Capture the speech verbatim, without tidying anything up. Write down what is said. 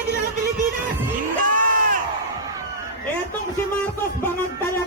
Nila ang Pilipinas? Hindi! Etong si Marcos, bangag talaga.